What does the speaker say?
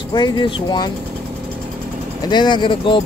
Spray this one, and then I'm gonna go